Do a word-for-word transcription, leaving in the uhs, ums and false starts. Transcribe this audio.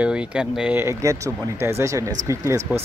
We can uh, get to monetization as quickly as possible.